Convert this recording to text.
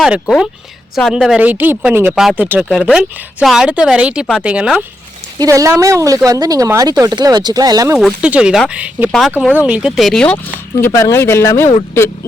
இருக்கும். ஸோ அந்த வெரைட்டி இப்போ நீங்கள் பார்த்துட்டு இருக்கிறது. ஸோ அடுத்த வெரைட்டி பார்த்தீங்கன்னா இது எல்லாமே உங்களுக்கு வந்து நீங்கள் மாடி தோட்டத்தில் வச்சுக்கலாம். எல்லாமே ஒட்டு செடி தான். இங்கே பார்க்கும்போது உங்களுக்கு தெரியும். இங்கே பாருங்கள், இது எல்லாமே ஒட்டு.